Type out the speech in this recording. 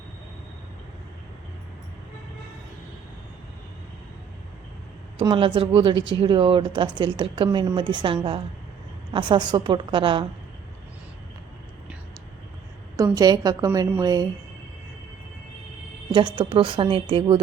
तुम्हाला जर गोधडीचे व्हिडिओ आवडत असतील तर कमेंटमध्ये सांगा, असा सपोर्ट करा. तुमच्या एका कमेंटमुळे जास्त प्रोत्साहन येते.